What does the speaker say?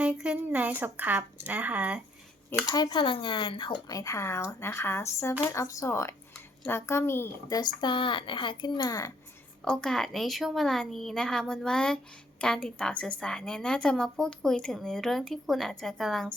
ขึ้น Knight of Cups นะคะ มีไพ่พลังงาน 6 ไม้เท้านะคะ Seven of Swords แล้วก็มี The Star นะคะขึ้นมา โอกาสในช่วงเวลานี้นะคะมนว่าการติดต่อสื่อสารเนี่ยน่าจะมาพูดคุยถึงในเรื่องที่คุณอาจจะกำลัง